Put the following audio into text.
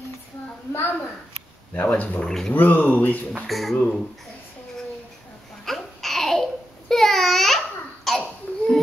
It's for Mama. That one's for Roo. This one's for Roo. This one's for Papa.